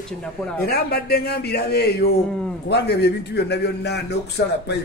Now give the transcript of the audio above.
Kyenakola. Era mbadde ngambiraba eyo, kubanga ebyo ebintu byonna byonna n'okusala.